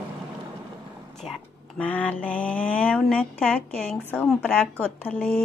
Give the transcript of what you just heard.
จัดมาแล้วนะคะ แกงส้มปลากดทะเล